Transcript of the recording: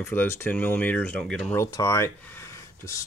For those 10 millimeters, don't get them real tight. Just